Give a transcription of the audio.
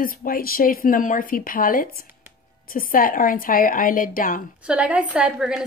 This white shade from the Morphe palette to set our entire eyelid down. So like I said, we're going to